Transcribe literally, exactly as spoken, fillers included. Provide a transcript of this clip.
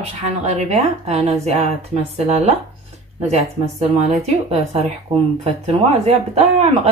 ኣብ ሸሓኒ ቀሪበያ ነዚኣ ትመስል ኣላ፣ ነዚኣ ትመስል ማለት እዩ። ሰሪሕኩም ፈትንዋ። እዚኣ ብጣዕሚ።